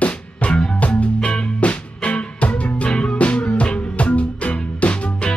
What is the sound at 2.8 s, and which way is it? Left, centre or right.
Music, left.